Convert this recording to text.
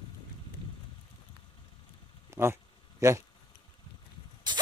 Al gel.